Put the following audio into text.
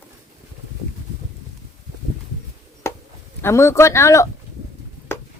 เอามือกดเอาลูก